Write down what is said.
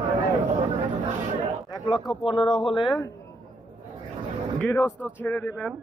1,15,000 হলে গৃহস্থ ছেড়ে দিবেন।